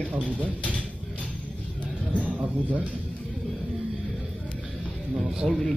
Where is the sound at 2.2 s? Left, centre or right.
Right.